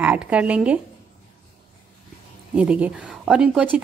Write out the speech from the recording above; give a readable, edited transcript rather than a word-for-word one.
Add कर लेंगे। ये देखिए, और इनको अच्छी